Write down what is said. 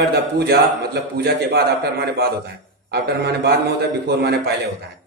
The puja मतलब पूजा के बाद, आफ्टर माने बाद होता है, आफ्टर माने बाद में होता है, बिफोर माने पहले होता है।